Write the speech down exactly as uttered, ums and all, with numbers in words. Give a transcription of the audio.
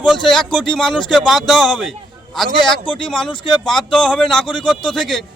বলছে এক কোটি মানুষকে বাদ দেওয়া হবে। আজকে এক কোটি মানুষকে বাদ দেওয়া হবে নাগরিকত্ব থেকে।